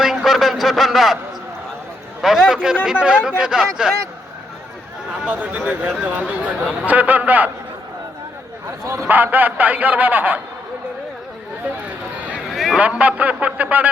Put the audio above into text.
করবেন ছোটন রাজ, দর্শকের ভিতরে ঢুকে যাচ্ছেন ছোটন রাজ, বাঘা টাইগার বলা হয়। লম্বা থ্রো করতে পারে।